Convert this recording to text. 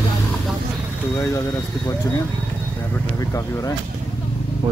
तो गाइस आधे रास्ते पहुँच चुके हैं, तो यहाँ पर ट्रैफिक काफ़ी हो रहा है।